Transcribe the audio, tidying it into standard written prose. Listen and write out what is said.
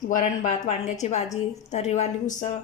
वरण भात, वांग्याची भाजी, तर्रीवाली उसळ.